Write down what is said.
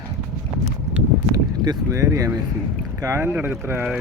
It is very amazing. കായലിന്റെ ഇടയ്ക്ക് ഇത്ര.